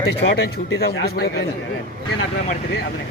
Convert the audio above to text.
Short and ಶೂಟಿದಾಗ ಮುಗಿಸ್ಬಿಡಬೇಕು. ಏನು ಆಗ್ರಹ ಮಾಡ್ತೀರಿ ಅದನ್ನ?